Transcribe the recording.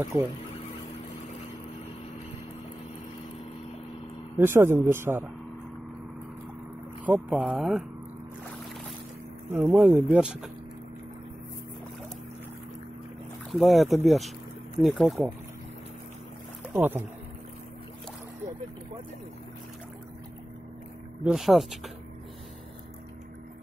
Такое. Еще один бершара. Хопа. Нормальный бершик. Да, это берш, не колков. Вот он. Бершарчик.